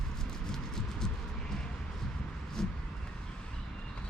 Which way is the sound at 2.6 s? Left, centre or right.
Centre.